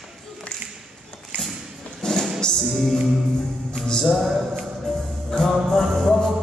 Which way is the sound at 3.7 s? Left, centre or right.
Left.